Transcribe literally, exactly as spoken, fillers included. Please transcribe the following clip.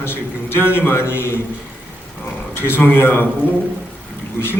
사실 굉장히 많이 어, 죄송해하고 그리고 힘.